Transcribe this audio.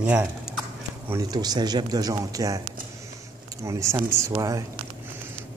On est au cégep de Jonquière. On est samedi soir.